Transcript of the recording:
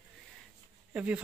If you